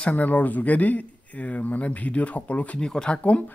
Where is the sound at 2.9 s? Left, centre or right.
Centre.